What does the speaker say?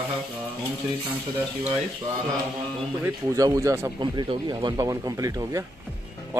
ओम श्री सांग सदाशिवाय स्वाहा। तो भाई पूजा वूजा सब कंप्लीट हो गई, हवन पवन कंप्लीट हो गया।